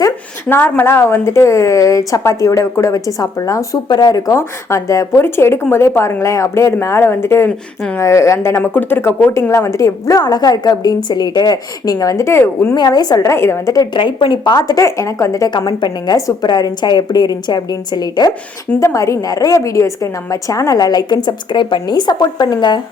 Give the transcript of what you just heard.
நார்மலாக வந்துட்டு சப்பாத்தியோட கூட வச்சு சாப்பிட்லாம். சூப்பராக இருக்கும். அந்த பொரிச்சு எடுக்கும்போதே பாருங்களேன், அப்படியே அது மேலே வந்துட்டு அந்த நம்ம கொடுத்துருக்க கோட்டிங்லாம் வந்துட்டு எவ்வளோ அழகாக இருக்குது அப்படின்னு சொல்லிட்டு. நீங்கள் வந்துட்டு உண்மையாகவே சொல்கிறேன், இதை வந்துட்டு ட்ரை பண்ணி பார்த்துட்டு எனக்கு வந்துட்டு கமெண்ட் பண்ணுங்கள், சூப்பராக இருந்துச்சா எப்படி இருந்துச்சு அப்படின்னு சொல்லிட்டு. இந்த மாதிரி நிறைய வீடியோஸ்க்கு நம்ம சேனலை like and subscribe பண்ணி சப்போர்ட் பண்ணுங்கள்.